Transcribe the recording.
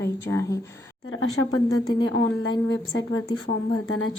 करायची आहे. तर अशा पद्धतीने ऑनलाईन वेबसाईटवरती फॉर्म भरताना.